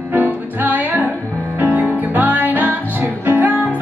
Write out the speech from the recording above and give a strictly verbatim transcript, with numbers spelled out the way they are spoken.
Blow a tire, you can buy another shoe. Comes.